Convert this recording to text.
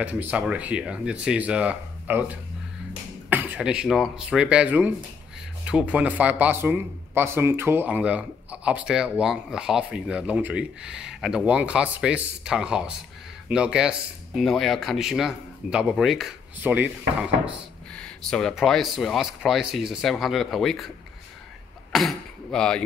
Let me summarize here. This is a old traditional 3-bedroom, 2.5 bathroom, bathroom 2 on the upstairs, 1.5 in the laundry, and 1 car space townhouse. No gas, no air conditioner, double brick, solid townhouse. So the price, we ask price is 700 per week.